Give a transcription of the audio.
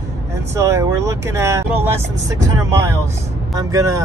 And so we're looking at a little less than 600 miles. I'm gonna